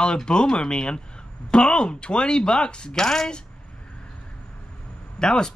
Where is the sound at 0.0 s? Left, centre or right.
Left.